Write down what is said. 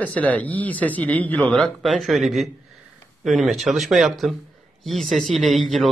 Mesela y sesiyle ilgili olarak ben şöyle bir önüme çalışma yaptım. Y sesiyle ilgili.